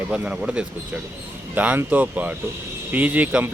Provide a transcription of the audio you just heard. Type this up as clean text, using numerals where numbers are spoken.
నిబంధన కూడా తీసుకొచ్చాడు. దాంతోపాటు పీజీ కంప్లీట్.